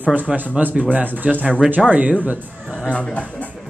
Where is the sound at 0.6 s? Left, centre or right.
Right.